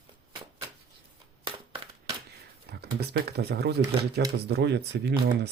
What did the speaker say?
Так, небезпека та загрози для життя та здоров'я цивільного.